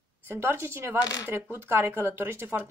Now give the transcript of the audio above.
Se întoarce cineva din trecut care călătorește foarte